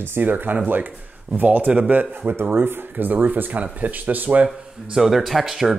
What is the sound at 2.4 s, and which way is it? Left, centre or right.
Speech, right.